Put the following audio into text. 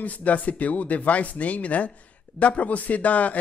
Da CPU, device name, né? Dá para você dar.